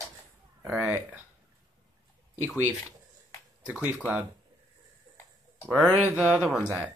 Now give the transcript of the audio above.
Alright. He queefed. The queef cloud. Where are the other ones at?